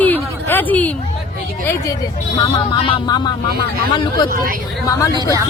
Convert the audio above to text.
এ ঝিম, এই যে যে মামা মামা মামা মামা মামা লুকোচ্ছে, মামা লুকোচ্ছে।